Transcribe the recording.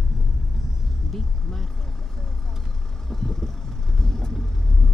Big Market.